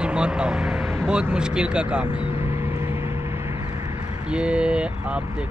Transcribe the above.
मत आओ, बहुत मुश्किल का काम है। ये आप देख।